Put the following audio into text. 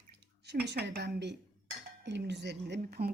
Şimdi şöyle ben bir elimin üzerinde bir pamuk.